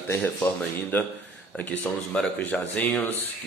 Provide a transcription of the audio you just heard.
Tem reforma ainda. Aqui são os maracujazinhos que